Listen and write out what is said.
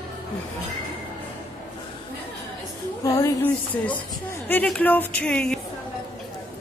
Բարի լույս ձեզ։ Երեկ լավ չէի։